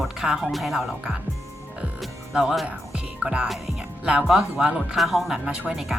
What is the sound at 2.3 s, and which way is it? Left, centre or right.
Speech, centre.